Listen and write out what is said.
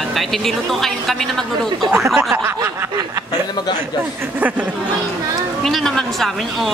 Kahit hindi luto, kayo kami na magluluto. Kami na mag-a-adjust. Yun na naman sa amin, oh.